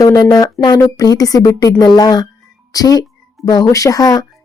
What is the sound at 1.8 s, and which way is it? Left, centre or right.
Speech, left.